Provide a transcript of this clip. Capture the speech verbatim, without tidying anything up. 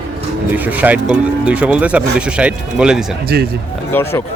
দুইশো ষাট বল, দুইশো বলতেছে, আপনি দুইশো ষাট বলে দিয়েছেন। জি জি। দর্শক।